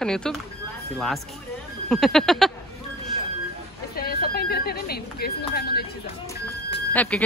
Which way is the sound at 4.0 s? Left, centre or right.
Left.